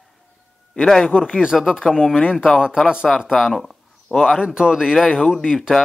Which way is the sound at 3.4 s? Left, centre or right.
Centre.